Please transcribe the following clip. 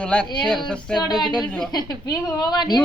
Like, share, subscribe બધું કરજો. ભીહું હોવાની.